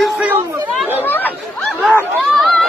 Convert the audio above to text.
Kimse olmaz. Bırak!